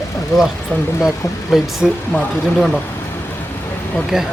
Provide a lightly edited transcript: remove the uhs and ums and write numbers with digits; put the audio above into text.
അപ്പോൾ ഫ്രണ്ടും ബാക്കും പ്ലേറ്റ്സ് മാറ്റിയിട്ടുണ്ട് കണ്ടോ. ഓക്കെ.